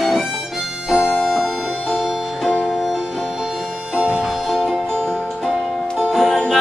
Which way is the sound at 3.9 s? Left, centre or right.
Right.